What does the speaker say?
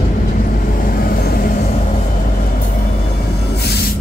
(no speech)